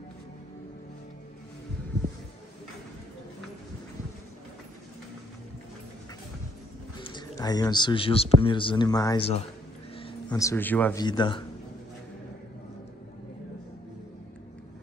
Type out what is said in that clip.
Aí onde surgiu os primeiros animais, ó. Onde surgiu a vida.